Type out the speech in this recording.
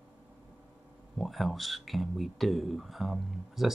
What else can we do? As I